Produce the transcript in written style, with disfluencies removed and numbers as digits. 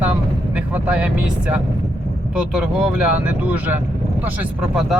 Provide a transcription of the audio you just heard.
Там не вистачає місця, то торговля не дуже, то щось пропадає.